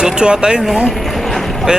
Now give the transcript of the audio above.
8 ata yun, no? Kaya